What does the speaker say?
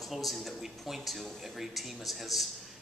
Closing that we point to, every team has